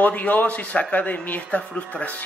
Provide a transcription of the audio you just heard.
Oh Dios, y saca de mí esta frustración.